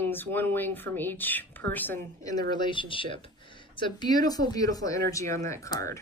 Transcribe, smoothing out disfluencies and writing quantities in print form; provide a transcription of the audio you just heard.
One wing from each person in the relationship. It's a beautiful, beautiful energy on that card.